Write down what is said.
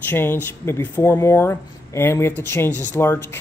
Change maybe four more, and we have to change this large